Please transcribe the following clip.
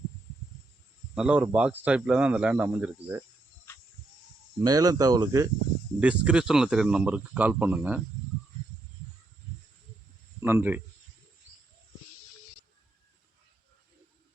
நல்ல ஒரு பாக்ஸ் டைப்பில் தான் அந்த லேண்ட் அமைஞ்சிருக்குது. மேலும் தகவலுக்கு டிஸ்கிரிப்ஷனில் தெரியுற நம்பருக்கு கால் பண்ணுங்கள். நன்றி.